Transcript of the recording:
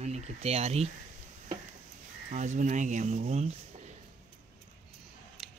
बनाने की तैयारी। आज बनाएंगे हम गोंद।